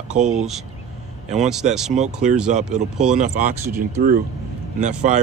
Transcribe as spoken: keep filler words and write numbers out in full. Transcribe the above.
Coals. And once that smoke clears up, it'll pull enough oxygen through and that fire.